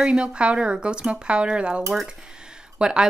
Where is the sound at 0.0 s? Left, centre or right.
Centre.